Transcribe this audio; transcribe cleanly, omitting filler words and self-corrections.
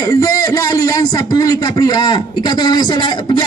De la Alianza Pública Privada. Ikatu hag̃uáicha la.